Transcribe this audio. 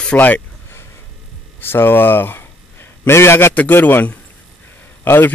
Flight. So maybe I got the good one. Other